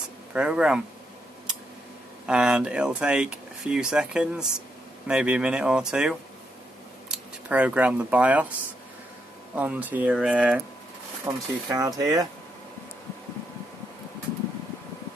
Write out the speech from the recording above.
Program. And it'll take a few seconds, maybe a minute or two, to program the BIOS onto your card here.